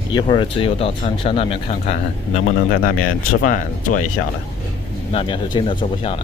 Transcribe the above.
一会儿只有到长山那边看看，能不能在那边吃饭坐一下了。那边是真的坐不下了。